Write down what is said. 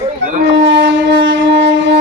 (no speech)